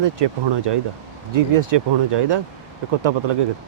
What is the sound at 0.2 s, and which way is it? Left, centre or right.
Speech, right.